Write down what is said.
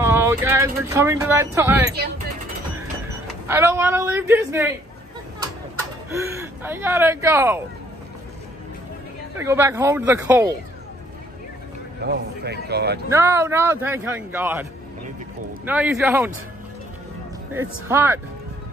Oh, guys, we're coming to that time. I don't want to leave Disney. I gotta go. I gotta go back home to the cold. Oh, thank God. No, no, thank God. I need the cold. No, you don't. It's hot.